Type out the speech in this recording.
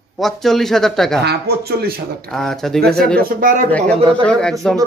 45,000 টাকা। হ্যাঁ, 45,000 টাকা। আচ্ছা, দুই দেখছেন দর্শক ভাইরা, একটু ভালো করে দেখেন, একদম। সুন্দর।